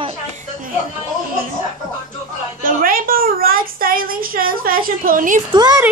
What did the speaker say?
The Rainbow Rock Styling Strands Fashion Pony Glitter.